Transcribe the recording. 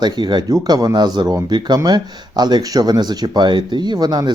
Так і гадюка, вона з ромбіками, але якщо ви не зачіпаєте її, вона не